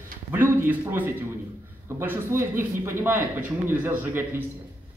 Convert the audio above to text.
В люди и спросите у них, то большинство из них не понимает, почему нельзя сжигать листья.